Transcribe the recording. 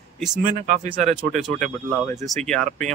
इसमें ना काफी सारे छोटे छोटे बदलाव है, जैसे कि आरपीएम।